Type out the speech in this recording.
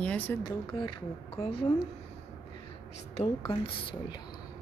Князя Долгорукова. Стол-консоль.